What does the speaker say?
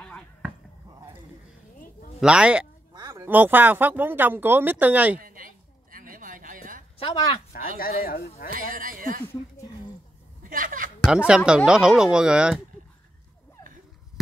Lại một pha phát bóng trong của Mr. Ngay. 6-3. Ảnh xem thường đối thủ luôn mọi người ơi.